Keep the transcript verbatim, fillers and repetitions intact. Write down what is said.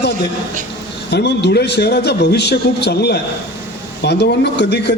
आहे. आणि म्हणून धुळे शहराचं भविष्य खूप चांगलं आहे. बांधवांनो, कधी कधी.